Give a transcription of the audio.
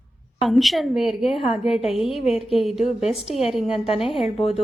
Function ವೇರ್ಗೆ ಹಾಗೆ daily ವೇರ್ಗೆ ಇದು best earring ಅಂತಾನೆ ಹೇಳ್ಬೋದು.